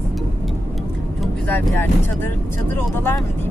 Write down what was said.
Çok güzel bir yerde. Çadır odalar mı diyeyim?